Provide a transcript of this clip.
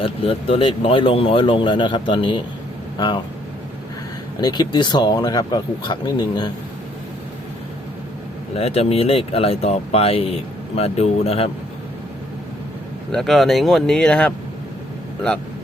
เหลือตัวเลขน้อยลงน้อยลงแล้วนะครับ ตอนนี้อ้าว อันนี้คลิปที่2นะครับ ก็ขลุกขลักนิดนึงนะ และจะมีเลขอะไรต่อไปมาดูนะครับ แล้วก็ในงวดนี้นะครับ หลัก